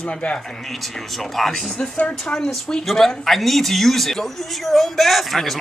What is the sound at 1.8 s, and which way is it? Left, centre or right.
Speech, left.